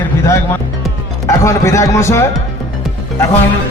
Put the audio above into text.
বিধায়ক এখন বিধায়ক মশাই এখন।